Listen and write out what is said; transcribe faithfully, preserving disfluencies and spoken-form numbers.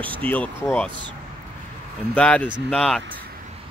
Steel across. And that is not